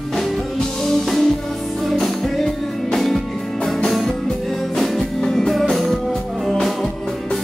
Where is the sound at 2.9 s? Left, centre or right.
Centre.